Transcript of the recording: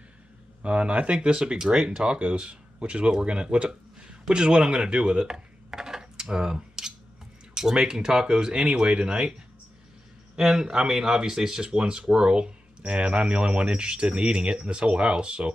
And I think this would be great in tacos, which is what we're gonna, which is what I'm gonna do with it. We're making tacos anyway tonight. And I mean, obviously it's just one squirrel, and I'm the only one interested in eating it in this whole house, so.